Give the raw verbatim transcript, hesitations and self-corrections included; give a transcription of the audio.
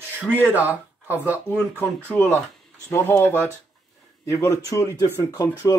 Schrader have their own controller. It's not Harvard. They've got a totally different controller.